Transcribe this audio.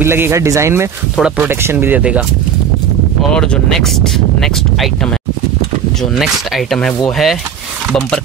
लगेगा डिज़ाइन में, थोड़ा प्रोटेक्शन भी दे देगा। और जो नेक्स्ट आइटम है वो है बम्पर।